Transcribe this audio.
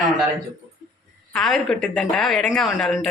ఉండాలని చెప్పు. ఆవిరి కొట్టిద్దంట, ఎడంగా ఉండాలంట.